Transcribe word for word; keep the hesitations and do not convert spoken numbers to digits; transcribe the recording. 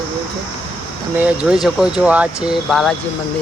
છે. તમે જોઈ શકો છો, આ છે બાલાજી મંદિર.